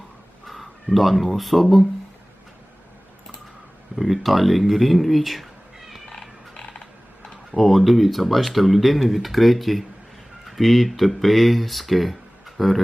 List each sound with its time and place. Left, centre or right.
0.4 s speech: centre
3.9 s speech: centre
6.1 s music: centre
7.5 s speech: centre